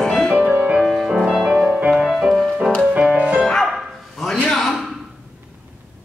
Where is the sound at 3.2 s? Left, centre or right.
Right.